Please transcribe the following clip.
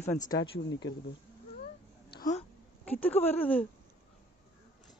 Elephant statue நிற்கிறது பாரு. ஆ, கிட்டக்கு வர்றது.